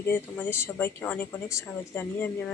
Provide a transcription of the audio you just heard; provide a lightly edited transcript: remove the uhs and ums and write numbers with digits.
তোমাদের সবাইকে অনেক অনেক স্বাগত জানিয়ে আমি আমার।